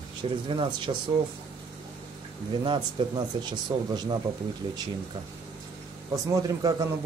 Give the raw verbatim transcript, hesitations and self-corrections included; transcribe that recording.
Через двенадцать часов, двенадцать-пятнадцать часов должна поплыть личинка. Посмотрим, как оно будет.